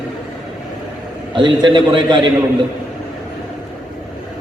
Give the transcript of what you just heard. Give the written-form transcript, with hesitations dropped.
അതിൽ തന്നെ കുറേ കാര്യങ്ങളുണ്ട്.